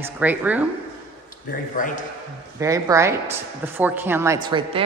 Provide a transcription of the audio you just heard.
Great room. Very bright. Very bright. The 4 can lights right there.